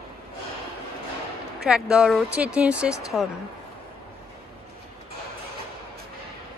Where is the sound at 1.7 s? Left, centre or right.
Centre.